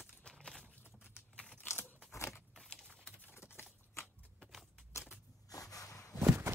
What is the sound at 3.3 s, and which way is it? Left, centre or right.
Typing, left.